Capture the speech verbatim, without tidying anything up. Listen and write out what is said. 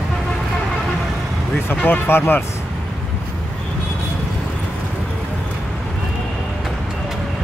We support farmers.